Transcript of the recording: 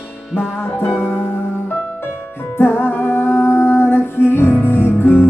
また下手な皮肉。